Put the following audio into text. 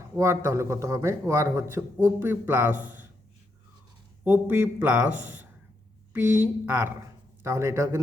ও আর তাহলে কত হবে? ও আর হচ্ছে OP plus PR। তাহলে এটাও কিন্তু।